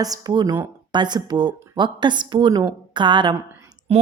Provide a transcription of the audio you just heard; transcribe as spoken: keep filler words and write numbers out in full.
Spoon పసుపు, ఒక్క spoon కారం.